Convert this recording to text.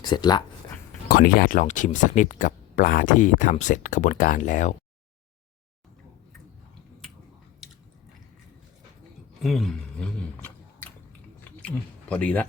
เสร็จละ ขออนุญาตลองชิมสักนิดกับปลาที่ทำเสร็จกระบวนการแล้ว พอดีละ